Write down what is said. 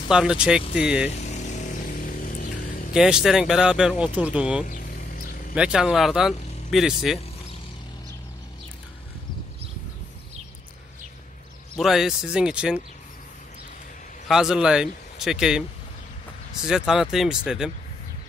Çektiği, gençlerin beraber oturduğu mekanlardan birisi. Burayı sizin için hazırlayayım, çekeyim, size tanıtayım istedim.